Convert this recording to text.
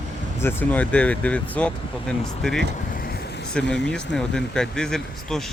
За ціною 9900, 11 рік, 7-місний, 1,5 дизель,